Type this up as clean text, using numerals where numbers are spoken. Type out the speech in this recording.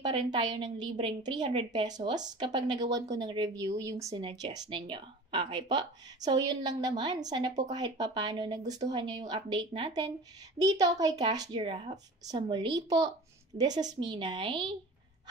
Pa rin tayo ng libreng 300 pesos kapag nagawan ko ng review yung sinuggest ninyo. Okay po? So, yun lang naman. Sana po kahit papano nagustuhan nyo yung update natin dito kay Cash Giraffe. Sa muli po, this is Minay.